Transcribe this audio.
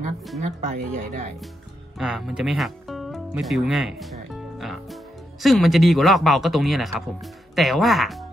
งัดปลาใหญ่ๆได้ มันจะไม่หัก ไม่ปลิวง่าย ใช่ ซึ่งมันจะดีกว่ารอกเบาก็ตรงนี้แหละครับผม แต่ว่า